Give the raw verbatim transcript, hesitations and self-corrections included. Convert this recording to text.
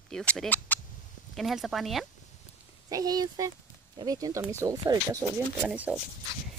Det är Uffe det. Kan ni hälsa på han igen? Säg hej Uffe. Jag vet ju inte om ni såg förut. Jag såg ju inte vad ni såg.